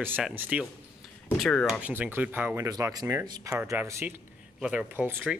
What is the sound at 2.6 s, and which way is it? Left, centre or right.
Speech, right.